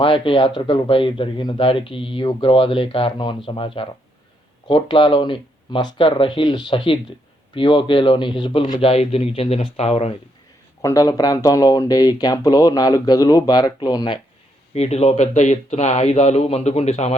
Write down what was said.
అమాయక యాత్రికులపై జరిగిన దాడికి ఈ ఉగ్రవాదులే కారణం అని సమాచారం. కోట్లాలోని మస్కర్ రహీల్ షహీద్ పిఓకేలోని హిజ్బుల్ ముజాహిద్దీన్కి చెందిన స్థావరం ఇది. కొండల ప్రాంతంలో ఉండే ఈ క్యాంపులో 4 గదులు, బారక్లు ఉన్నాయి. వీటిలో పెద్ద ఎత్తున ఆయుధాలు, మందుగుండు సామగ్రి.